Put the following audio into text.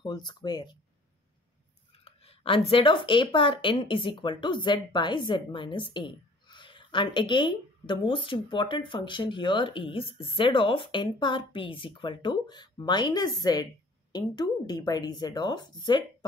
Whole square. And z of a power n is equal to z by z minus a. And again, the most important function here is z of n power p is equal to minus z into d by dz of z.